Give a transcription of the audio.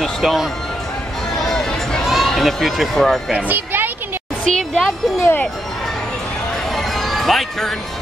A stone in the future for our family. See if Daddy can do it. See if Dad can do it. My turn.